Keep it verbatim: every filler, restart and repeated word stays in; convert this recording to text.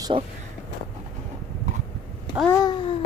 So, ah.